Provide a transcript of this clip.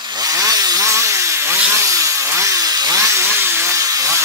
(no speech)